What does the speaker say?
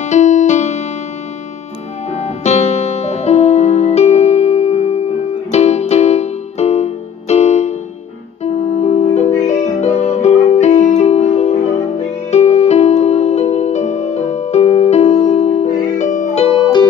For my people, my people, my people.